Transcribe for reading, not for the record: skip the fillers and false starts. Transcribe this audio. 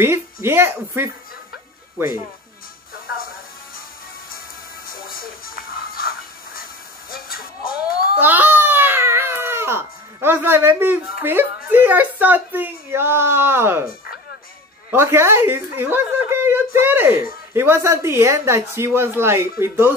Yeah, fifth. Wait. Ah! I was like maybe 50 or something. Yeah. Okay, it was okay. You did it. It was at the end that she was like with those.